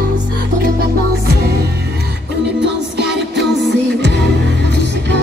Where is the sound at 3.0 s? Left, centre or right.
Right.